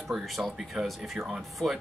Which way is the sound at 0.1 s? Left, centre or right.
Centre.